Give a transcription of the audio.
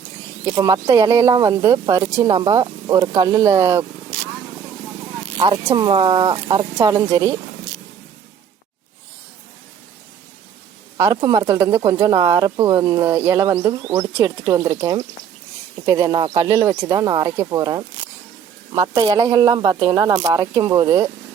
இப்போ மற்ற இலையெல்லாம் வந்து பறித்து நம்ம ஒரு கல்லில் அரைச்சாலும் சரி, அரப்பு மரத்துலேருந்து கொஞ்சம் நான் அரப்பு இலை வந்து ஒடிச்சு எடுத்துகிட்டு வந்திருக்கேன். இப்போ இதை நான் கல்லில் வச்சு தான் நான் அரைக்க போகிறேன். மற்ற இலைகள்லாம் பார்த்தீங்கன்னா நம்ம அரைக்கும்போது